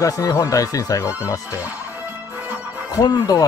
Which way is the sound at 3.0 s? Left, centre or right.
Left.